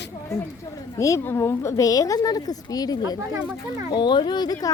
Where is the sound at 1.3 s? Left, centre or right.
Left.